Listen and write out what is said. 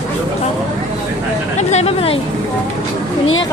ไม่เป็นไรไม่เป็นไร วันนี้